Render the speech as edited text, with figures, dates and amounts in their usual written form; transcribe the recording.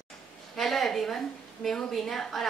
Hello everyone, मैं हूं बीना और।